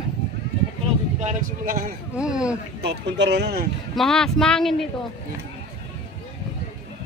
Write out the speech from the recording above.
Dapat pala dito tayo nagsimula na. Mm. Papunta ron na. Mahangin dito.